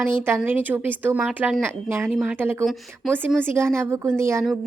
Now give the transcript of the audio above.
అని తండ్రిని చూపిస్తూ మాట్లాడిన జ్ఞాని మాటలకు ముసిముసిగా నవ్వుకుంది అనుజ్ఞ.